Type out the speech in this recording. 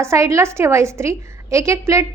साईडलाच ठेवा इस्त्री. एक एक प्लेट.